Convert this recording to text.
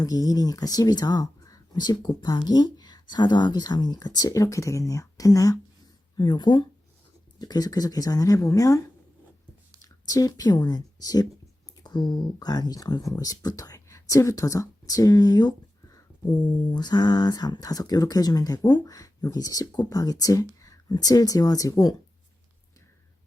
1이니까 10이죠. 10 곱하기 4 더하기 3이니까 7 이렇게 되겠네요. 됐나요? 그럼 요거 계속해서 계산을 해보면 7P5는 19가 아니죠. 이거 뭐 10부터 해. 7부터죠. 7, 6, 5, 4, 3 5개 이렇게 해주면 되고 여기 이제 10 곱하기 7 그럼 7 지워지고.